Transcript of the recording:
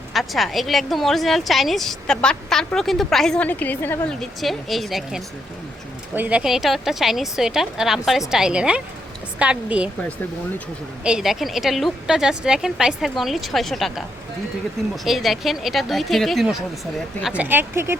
আচ্ছা, এগুলো একদম original Chinese, but তারপরেও কিন্তু প্রাইস অনেক রিজনেবল দিচ্ছে। এই যে দেখেন, ওই যে দেখেন, এটাও একটা Chinese sweater, romper স্টাইলের, হ্যাঁ, স্কার্ট দিয়ে। প্রাইস থাকবে অনলি 600 টাকা। এই যে দেখেন, এটা লুকটা জাস্ট দেখেন, প্রাইস থাকবে অনলি 600 টাকা। 2 থেকে 3 বছর। এই যে দেখেন, এটা 2 থেকে 3 বছর, সরি, 1 থেকে আচ্ছা, 1 থেকে।